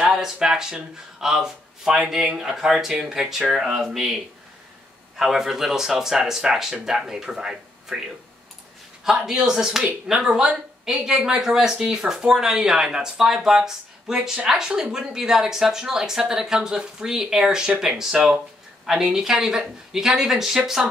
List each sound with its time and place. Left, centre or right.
0.1 s speech: centre
9.0 s speech: centre